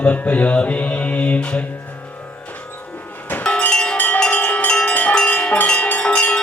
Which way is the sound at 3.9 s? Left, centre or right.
Left.